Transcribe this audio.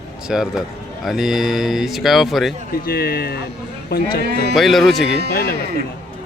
चार दात. आणि हिची काय ऑफर आहे? तिचे 75. पहिलं रोज आहे की? पहिल्या हाताला.